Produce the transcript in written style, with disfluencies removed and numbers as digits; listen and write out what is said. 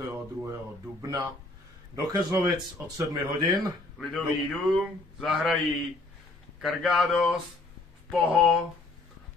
2. Dubna do Cheznovic od 7 hodin. Lidový dům zahrají Cargados v Poho.